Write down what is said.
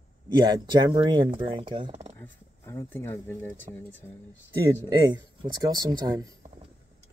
Yeah, Jamboree and Barranca. I don't think I've been there too many times. Dude, hey, let's go sometime.